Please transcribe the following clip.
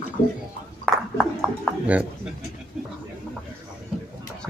Yeah.